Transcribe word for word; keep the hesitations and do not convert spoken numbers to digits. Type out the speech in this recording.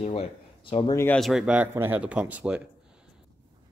Either way. So I'll bring you guys right back when I have the pump split.